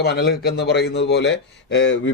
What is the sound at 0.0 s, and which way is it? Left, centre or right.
Speech, left.